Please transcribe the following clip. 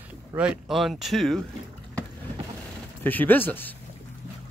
Right on to fishy business.